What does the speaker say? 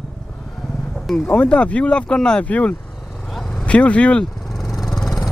Amita, fuel up करना है, fuel fuel fuel.